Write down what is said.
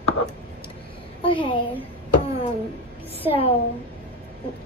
Okay, so.